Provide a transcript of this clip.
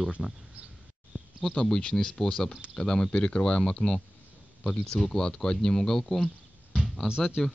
Вот обычный способ, когда мы перекрываем окно под лицевую кладку одним уголком, а сзади.